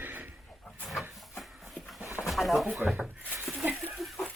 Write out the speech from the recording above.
Halo? Zapukaj.